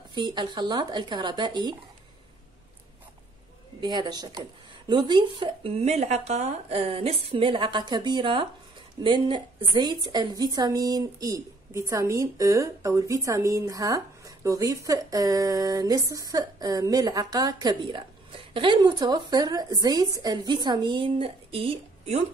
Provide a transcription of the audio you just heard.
في الخلاط الكهربائي بهذا الشكل. نضيف نصف ملعقة كبيرة من زيت الفيتامين إي، فيتامين E أو الفيتامين ه، نضيف نصف ملعقة كبيرة. غير متوفر زيت الفيتامين إي. يمكن.